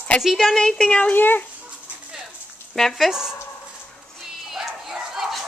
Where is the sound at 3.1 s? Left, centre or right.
Centre.